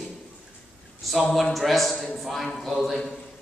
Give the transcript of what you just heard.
Someone dressed in fine clothing.